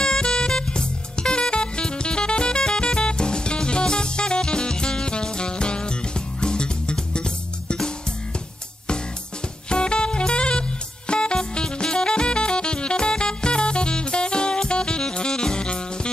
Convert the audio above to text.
(no speech)